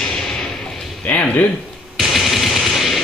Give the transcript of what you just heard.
Damn, dude.